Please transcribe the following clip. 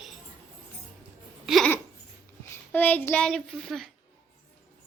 Veg lollipop.